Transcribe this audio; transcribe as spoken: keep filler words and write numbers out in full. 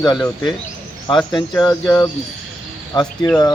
झाले होते. आज त्यांच्या ज्या अस्थि.